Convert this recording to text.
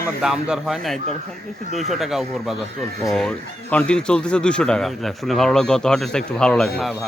আমার দাম দর হয় নাই, তবে শুনতেছি 200 টাকা উপর বাজার চলছে। ও, কন্টিনিউ চলতেছে 200 টাকা। যাক, শুনে ভালো লাগলো, গত হাটের চেয়ে একটু ভালো লাগলো। হ্যাঁ।